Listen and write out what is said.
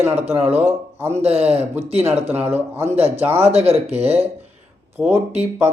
நடத்தினாலோ அந்த புத்தி நடத்தினாலோ அந்த ஜாதகருக்கு போட்டி.